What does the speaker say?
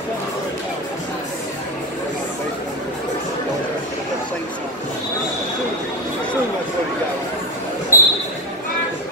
Assume that's what he got.